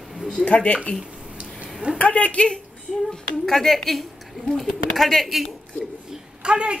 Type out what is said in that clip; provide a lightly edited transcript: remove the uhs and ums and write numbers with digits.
カレーカレーカレーカレーカレー。